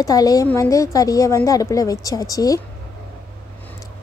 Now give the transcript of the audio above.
தலையும் வந்து கறியை வந்து அடுப்பில் வச்சாச்சு.